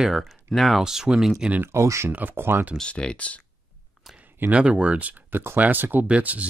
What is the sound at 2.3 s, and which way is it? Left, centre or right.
Speech, right.